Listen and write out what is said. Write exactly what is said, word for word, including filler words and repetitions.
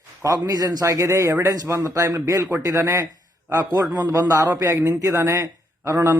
Cognisance ಆಗಿದೆ. Evidence ಬಂದ time bale ಕೊಟ್ಟಿದ್ದಾನೆ. ಕೋರ್ಟ್ ಮುಂದೆ ಬಂದು ಆರೋಪಿಯಾಗಿ ನಿಂತಿದ್ದಾನೆ ಅರುಣನ್.